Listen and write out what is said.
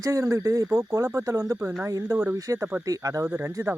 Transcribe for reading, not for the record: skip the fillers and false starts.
விஜய் இருந்துகிட்டு இப்போ குழப்பத்தில் வந்து பார்த்தீங்கன்னா இந்த ஒரு விஷயத்தை பற்றி, அதாவது ரஞ்சிதா.